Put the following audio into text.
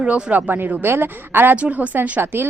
Rauf Rabbani Rubel, আরাজুল Hossain Shatil.